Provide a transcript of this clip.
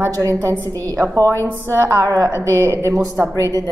Major intensity points are the most abraded